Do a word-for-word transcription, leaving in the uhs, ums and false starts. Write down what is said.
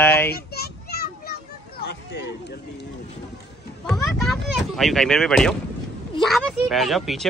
बाबा कहाँ पे बैठे? भाई कहीं मेरे भी बैठ जाओ, यहाँ पे सीट बैठ जाओ पीछे।